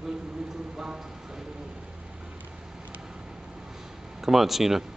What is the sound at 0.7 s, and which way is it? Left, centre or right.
Clip-clop, centre.